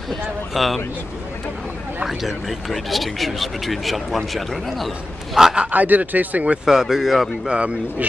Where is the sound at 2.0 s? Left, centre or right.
Centre.